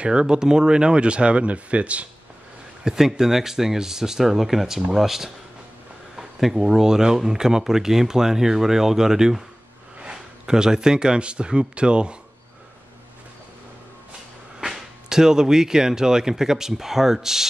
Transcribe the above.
Care about the motor right now, I just have it and it fits. I think the next thing is to start looking at some rust. I think we'll roll it out and come up with a game plan here, what I all got to do. Because I think I'm hooped till the weekend, till I can pick up some parts.